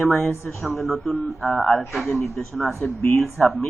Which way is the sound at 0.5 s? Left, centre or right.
Centre.